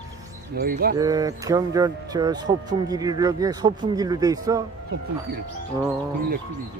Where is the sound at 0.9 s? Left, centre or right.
Centre.